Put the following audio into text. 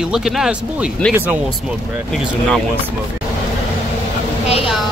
Looking ass boy. Niggas don't want smoke, bruh. Niggas do not want smoke. Hey y'all.